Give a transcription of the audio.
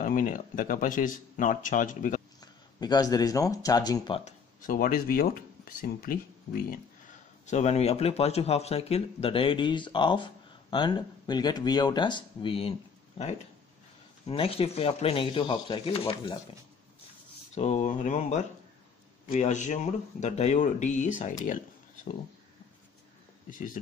I mean the capacitor is not charged because there is no charging path. So what is V out? Simply V in. So when we apply positive half cycle, the diode is off and we'll get V out as V in, right? Next, if we apply negative half cycle, what will happen? So remember, we assumed the diode D is ideal. So this is the